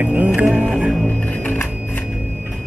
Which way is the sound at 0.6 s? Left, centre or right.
Centre.